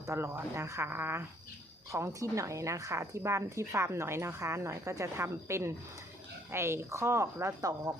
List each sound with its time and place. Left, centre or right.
0.0 s speech: right
1.9 s speech: right